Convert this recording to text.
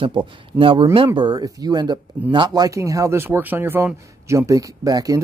Simple. Now remember, if you end up not liking how this works on your phone, jump back into